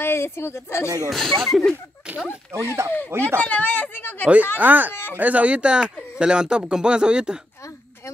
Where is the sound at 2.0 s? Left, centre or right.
Centre.